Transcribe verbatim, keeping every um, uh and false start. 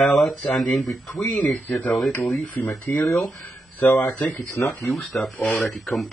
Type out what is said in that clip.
Pellets, and in between is just a little leafy material, so I think it's not used up already completely.